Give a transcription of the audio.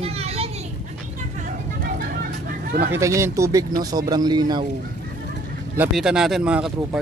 So nakita niyo yung tubig, no? Sobrang linaw. Lapitan natin mga katroopers.